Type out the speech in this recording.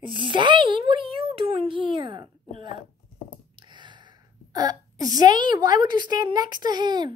Zane, what are you doing here? Zane, why would you stand next to him?